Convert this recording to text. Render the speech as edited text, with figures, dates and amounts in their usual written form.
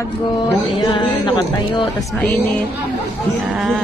Pagod. Ayan, nakatayo, tas mainit. Ayan.